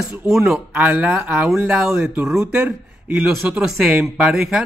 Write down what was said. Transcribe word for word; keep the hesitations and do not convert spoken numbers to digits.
Uno a, la, a un lado de tu router y los otros se emparejan.